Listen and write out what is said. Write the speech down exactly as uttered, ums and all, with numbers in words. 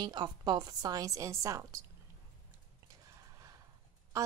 Of both sight and sound.